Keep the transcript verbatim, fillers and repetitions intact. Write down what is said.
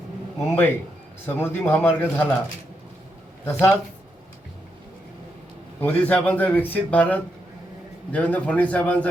मुंबई समृद्धी महामार्ग झाला, तसाच मोदी साहेबांचा विकसित भारत, देवेंद्र फडणवीस साहेबांचा.